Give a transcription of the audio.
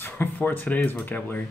For today's vocabulary.